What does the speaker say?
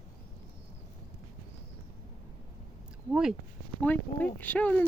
Ой, ой, ой, ще один.